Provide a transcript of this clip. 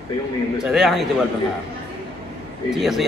Se dejan y se vuelven a dar. Sí, eso.